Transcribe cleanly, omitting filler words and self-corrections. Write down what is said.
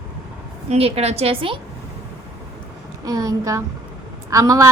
ఇంక ఇక్కడ వచ్చేసి ఇంకా అమ్మవారి.